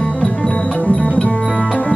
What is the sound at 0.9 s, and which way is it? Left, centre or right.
Music, left.